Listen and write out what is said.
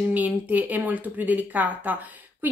È molto più delicata.